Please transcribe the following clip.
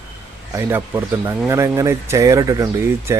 അതിന്റെ അപ്പുറത്തുണ്ട്. അങ്ങനെ അങ്ങനെ ചെയർ ഇട്ടിട്ടുണ്ട്. ഈ